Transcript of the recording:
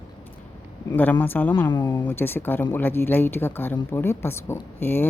గరం మసాలా మనము వచ్చేసి కారం లైట్గా కారం పొడి, పసుపు. ఏ.